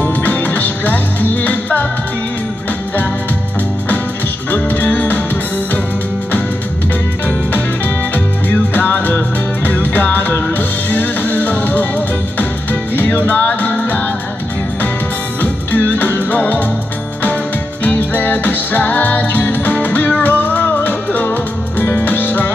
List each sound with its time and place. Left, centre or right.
0.0 s music: left
4.5 s music: left
8.5 s music: left
12.9 s music: left
15.4 s music: left
17.8 s music: left